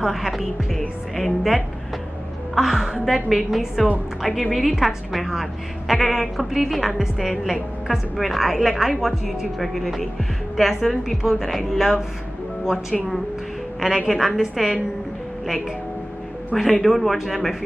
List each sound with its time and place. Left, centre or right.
0.0 s a woman's voice: centre
16.8 s a woman's voice: centre